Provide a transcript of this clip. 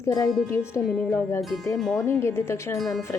ನಮಸ್ಕಾರ, ಇದು Tuesday mini vlog ಆಗಿದೆ. ಮಾರ್ನಿಂಗ್ ಎದ್ದ ತಕ್ಷಣ ನಾನು ಫ್ರೆಶ್.